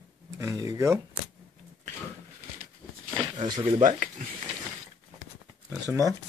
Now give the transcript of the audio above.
There you go. Let's look at the back. Got some more.